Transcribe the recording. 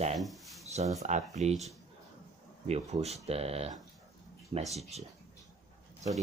Then Sonoff UpBridge will push the message. So